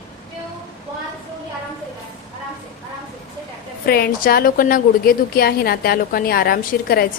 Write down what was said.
2, 1, slowly, आराम से, relax, आराम से, आराम से. Sit. Friends, ज्या लोकांना गुडघेदुखी आहे ना, त्या लोकांनी आरामशीर करायचे.